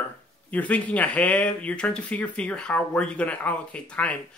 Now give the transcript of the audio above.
You're thinking ahead. You're trying to figure how where you're going to allocate time.